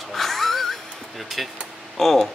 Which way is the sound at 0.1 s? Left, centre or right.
Centre.